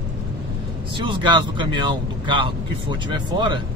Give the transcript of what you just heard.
Se os gases do caminhão, do carro, do que for, estiver fora,